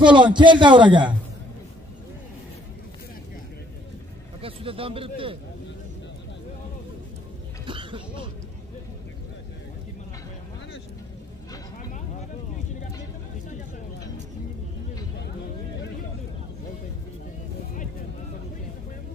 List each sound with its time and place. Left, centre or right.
0.0 s a man's voice: centre
4.4 s a man's voice: centre
7.6 s a sound: centre